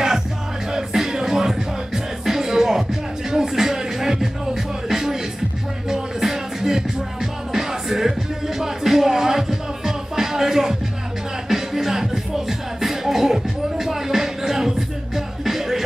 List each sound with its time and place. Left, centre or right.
0.7 s music: centre